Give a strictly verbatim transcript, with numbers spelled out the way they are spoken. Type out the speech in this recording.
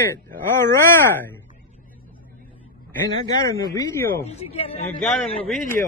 All right. And I got in the video. Did you get it? I got in the video.